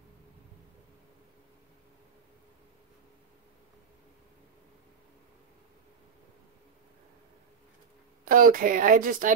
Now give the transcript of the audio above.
Okay, I